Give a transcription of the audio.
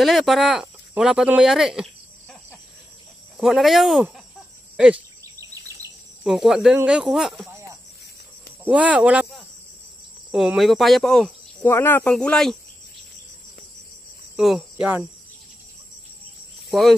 Dali, para wala pa itong may-ari. Kuha na kayo. Eh. Oh, kuha din kayo, kuha. Kuha, wala. Oh, may papaya pa oh. Kuha na, panggulay. Oh, yan. Kuha.